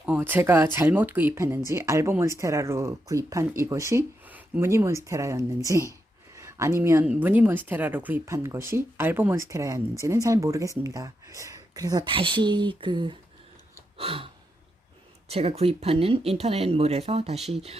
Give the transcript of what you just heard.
제가 잘못 구입했는지 알보몬스테라로 구입한 이것이 무늬몬스테라였는지 아니면 무늬몬스테라로 구입한 것이 알보몬스테라였는지는 잘 모르겠습니다. 그래서 다시 제가 구입하는 인터넷몰에서 다시